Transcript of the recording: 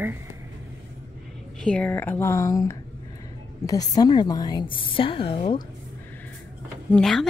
Here along the summer line. So now